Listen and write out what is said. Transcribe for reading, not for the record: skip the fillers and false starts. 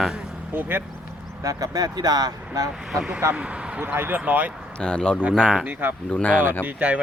ภูเพชรนะกับแม่ธิดานะพันธุกรรมภูไทยเลือดร้อย เราดูหน้า นี้ครับ ดูหน้านะครับ ดีใจ.